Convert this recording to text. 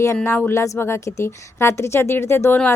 यांना उल्हास बघा किती. रात्रीच्या 1:30 ते 2.